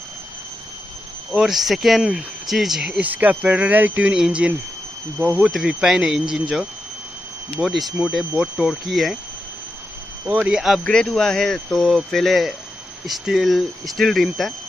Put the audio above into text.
और सेकेंड चीज़, इसका parallel twin engine बहुत रिफाइन है, इंजन जो बहुत स्मूथ है, बहुत टॉर्की है। और ये अपग्रेड हुआ है, तो पहले स्टील रिम था।